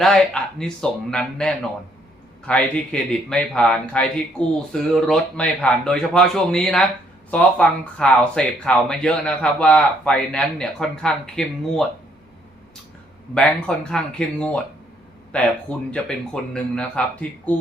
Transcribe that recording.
ได้อานิสงส์นั้นแน่นอน ใครที่เครดิตไม่ผ่าน ใครที่กู้ซื้อรถไม่ผ่าน โดยเฉพาะช่วงนี้นะซอฟังข่าวเสพข่าวมาเยอะนะครับว่าไฟแนนซ์เนี่ยค่อนข้างเข้มงวด แบงค์ค่อนข้างเข้มงวด แต่คุณจะเป็นคนหนึ่งนะครับที่กู้